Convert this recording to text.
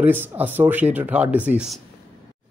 Risk-associated heart disease.